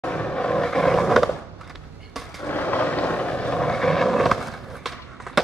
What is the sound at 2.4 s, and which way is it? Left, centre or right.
Vehicle, left.